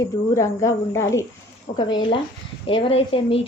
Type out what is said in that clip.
దూరంగా ఉండాలి. ఒకవేళ ఎవరైతే మీ